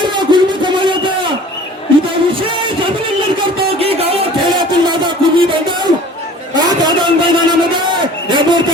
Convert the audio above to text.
सर्व कुणबी समाजाचा इथं विशेष अभिनंदन करतो की गावा खेड्यातून माझा कुणबी बांधव आज आदान मैदानामध्ये या मोर्चा.